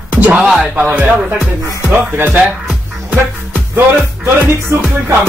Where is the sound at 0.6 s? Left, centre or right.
Right.